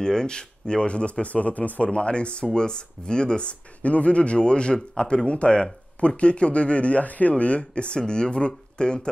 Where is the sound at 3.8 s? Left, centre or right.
Left.